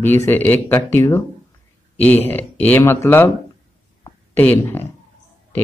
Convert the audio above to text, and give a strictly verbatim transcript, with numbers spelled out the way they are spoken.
B से एक कट्टी दो, ए है, ए मतलब टेन है।